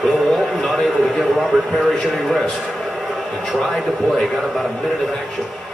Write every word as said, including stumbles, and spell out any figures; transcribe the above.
Bill Walton not able to give Robert Parish any rest. He tried to play, got about a minute of action.